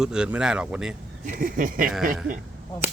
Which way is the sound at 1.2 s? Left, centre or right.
Right.